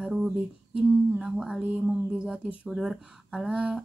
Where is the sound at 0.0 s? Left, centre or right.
Centre.